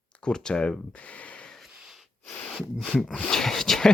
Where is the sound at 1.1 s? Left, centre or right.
Left.